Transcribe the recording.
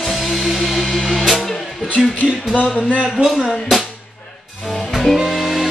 But you keep loving that woman.